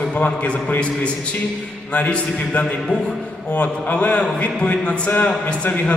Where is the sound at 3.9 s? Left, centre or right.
Left.